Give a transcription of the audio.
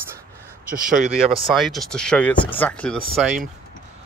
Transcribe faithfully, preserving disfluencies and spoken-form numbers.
Just show you the other side, just to show you it's exactly the same.